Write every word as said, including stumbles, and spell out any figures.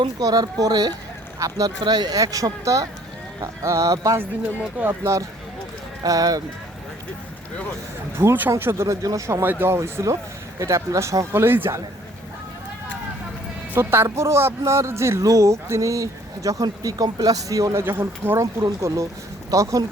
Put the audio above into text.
করার পরে আপনার প্রায় এক সপ্তাহ পাঁচ দিনের মতো আপনার ভুল সংশোধনের জন্য সময় দেওয়া হয়েছিল, এটা আপনারা সকলেই জানেন। তো তারপরেও আপনার যে লোক, তিনি যখন প্রিকমপ্লাসিওনে যখন ফর্ম পূরণ করলো, তখন।